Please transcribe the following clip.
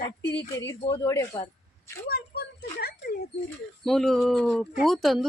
ಮೂಲು ಪೂತೊಂದು.